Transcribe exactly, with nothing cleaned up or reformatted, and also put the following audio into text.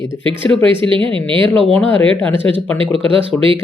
இது fixed price இல்லைங்க. நீங்கள் நேரில் போனால் ரேட் அனுசரித்து பண்ணி கொடுக்குறதா சொல்லி.